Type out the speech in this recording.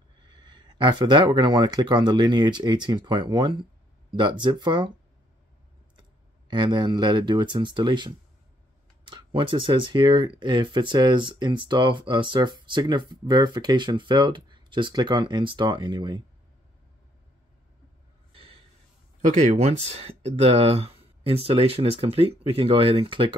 After that, we're going to want to click on the Lineage 18.1.zip file and then let it do its installation. Once it says here, if it says install signature verification failed, just click on install anyway. Okay, once the installation is complete, we can go ahead and click